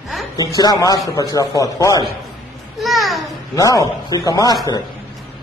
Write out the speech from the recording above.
Tem que tirar a máscara pra tirar foto, pode? Não. Não? Fica a máscara?